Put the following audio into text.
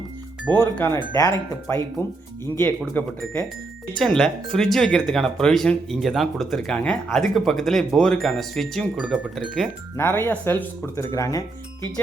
போருக்கான டைரக்ட் பைப்பும் இங்கே கொடுக்கப்பட்டிருக்கு. கிச்சனில் ஃப்ரிட்ஜ் வைக்கிறதுக்கான ப்ரொவிஷன் இங்கே தான் கொடுத்துருக்காங்க. அதுக்கு பக்கத்துலேயே போருக்கான சுவிட்சும் கொடுக்கப்பட்டிருக்கு. நிறைய செல்ஃப்ஸ் கொடுத்துருக்குறாங்க. கிச்சன்.